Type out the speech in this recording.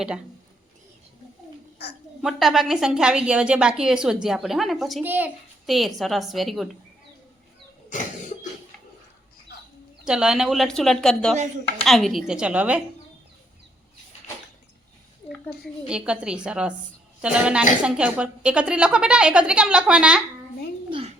બેટા, મોટા ભાગની સંખ્યા આવી ગઈ. હવે જે બાકી હોય એ શોધીએ આપણે, હા ને? પછી 13. 13, સરસ, વેરી ગુડ. ચલો, એને ઉલટ સુલટ કરી દો આવી રીતે. ચલો, હવે 31, સરસ. ચલો, હવે નાની સંખ્યા ઉપર 31 લખો બેટા. 31 કેમ લખવાના?